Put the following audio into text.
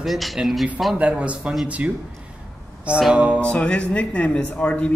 Bit, and we found that was funny too. So his nickname is RDB.